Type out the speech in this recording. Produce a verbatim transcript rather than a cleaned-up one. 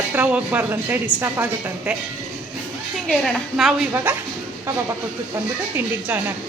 ಹತ್ರ ಹೋಗ್ಬಾರ್ದಂತೆ, ಡಿಸ್ಟರ್ಬ್ ಆಗುತ್ತಂತೆ. ಹಿಂಗೆ ಇರೋಣ ನಾವು. ಇವಾಗ ಕಬಾಬ ಕೊಟ್ಬಿಟ್ಟು ಬಂದ್ಬಿಟ್ಟು ತಿಂಡಿಗೆ ಜಾಯ್ನ್ ಆಗ್ತೀವಿ.